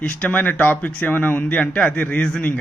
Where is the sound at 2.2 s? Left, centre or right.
Centre.